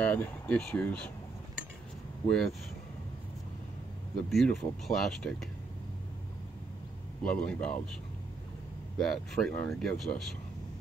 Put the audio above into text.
Had issues with the beautiful plastic leveling valves that Freightliner gives us.